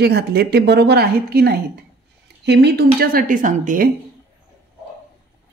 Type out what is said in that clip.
घातले ते बरोबर आहेत की नाहीत हे मी तुमच्यासाठी सांगते.